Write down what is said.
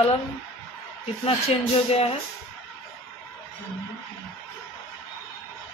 Colour कितना change हो गया है।